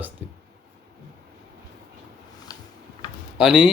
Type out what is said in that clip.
असते. आणि.